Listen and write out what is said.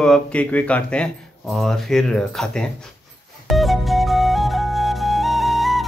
अब केक वेक काटते हैं और फिर खाते हैं।